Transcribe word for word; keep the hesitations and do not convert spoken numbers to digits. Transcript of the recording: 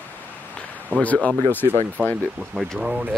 I'm gonna, I'm gonna go see if I can find it with my drone.